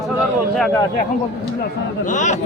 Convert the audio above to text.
বলছে আগে আসে, এখন বলতেছি।